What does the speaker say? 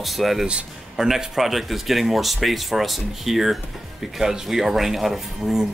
So that is our next project, is getting more space for us in here because we are running out of room.